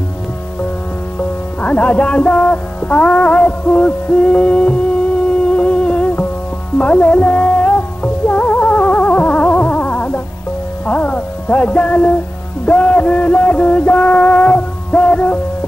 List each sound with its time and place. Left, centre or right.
1.6 s music: centre